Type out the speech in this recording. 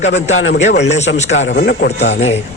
ಭಗವಂತ ನಮಗೆ ಒಳ್ಳೆಯ ಸಂಸ್ಕಾರವನ್ನು ಕೊಡ್ತಾನೆ.